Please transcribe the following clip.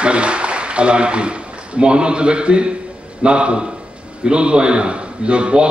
మరి అలాంటి మహోన్నత వ్యక్తి నాకు ఈరోజు ఆయన is our boss.